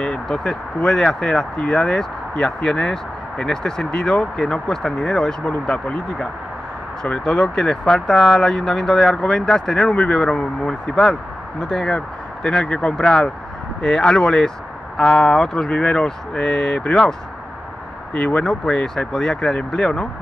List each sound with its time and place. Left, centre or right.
0.3 s speech: centre
5.4 s speech: left
18.1 s speech: left